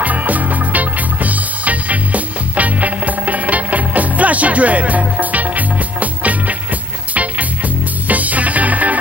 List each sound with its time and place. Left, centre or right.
0.0 s music: right